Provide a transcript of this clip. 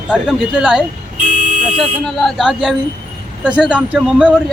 कार्यक्रम घेतलेला आहे. प्रशासनाला जाग यावी, तसेच आमच्या मुंबईवर.